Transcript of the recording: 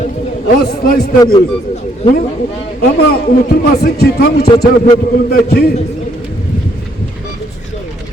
Asla istemiyoruz. Bunu, ama unutulmasın ki kamu çerçeve protokolündeki.